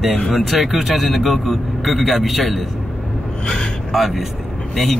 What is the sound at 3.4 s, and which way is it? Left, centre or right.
Speech, left.